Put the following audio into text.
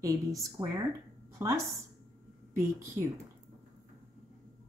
AB squared plus B cubed.